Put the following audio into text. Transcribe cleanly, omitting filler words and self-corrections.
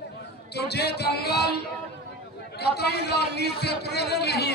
तो ये दंगल कतई राजनीति से प्रेरित नहीं।